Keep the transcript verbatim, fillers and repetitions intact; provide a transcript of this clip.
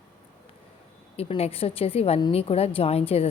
ఇప్పుడు నెక్స్ట్ వచ్చేసి ఇవన్నీ కూడా జాయిన్ చేసేస్తాను.